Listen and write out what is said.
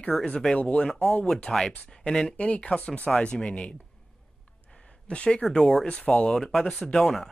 Shaker is available in all wood types and in any custom size you may need. The shaker door is followed by the Sedona.